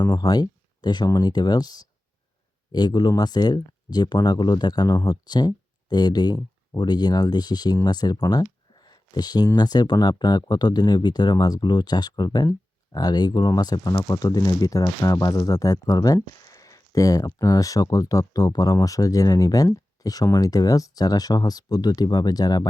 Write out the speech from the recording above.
হয়। তাই সম্মানিত ব্যাস, এগুলো মাছের যে পোনাগুলো দেখানো হচ্ছে, তো এটি অরিজিনাল দেশি শিং মাছের পোনা। তো শিং মাছের পোনা আপনারা কতদিনের ভিতরে মাছগুলো চাষ করবেন আর এইগুলো মাছের পোনা কতদিনের ভিতরে আপনারা বাজার যাতায়াত করবেন, তে আপনারা সকল তথ্য পরামর্শ জেনে নেবেন। তো সম্মানিত ব্যাস, যারা সহজ পদ্ধতিভাবে যারা।